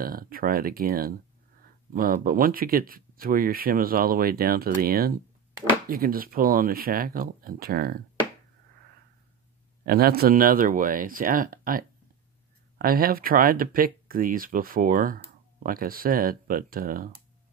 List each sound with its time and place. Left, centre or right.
0.0 s speech: right
9.8 s speech: right